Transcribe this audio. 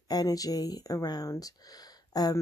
energy around.